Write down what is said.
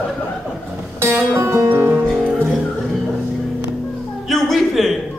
You're weeping.